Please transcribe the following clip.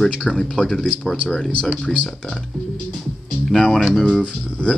Bridge currently plugged into these ports already, so I've preset that. Now when I move